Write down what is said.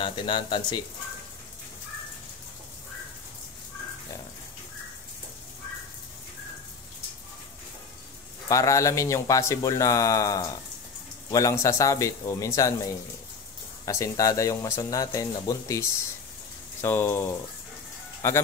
Natin ng tansi. Yan. Para alamin yung possible na walang sasabit o minsan may asintada yung mason natin na buntis. So,